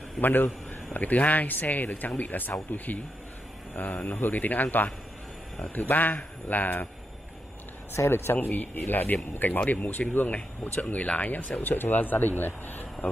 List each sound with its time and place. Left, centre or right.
0.2 s a man's voice: left
8.1 s speech: left
8.4 s speech: left
11.6 s speech: left